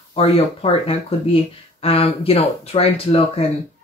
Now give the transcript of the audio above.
Or your partner could be, trying to look and